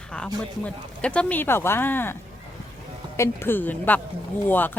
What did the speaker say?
คะมืดๆก็จะมีแบบว่า เป็นผืนแบบบัวเขา